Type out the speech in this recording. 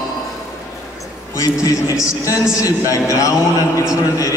With his extensive background and different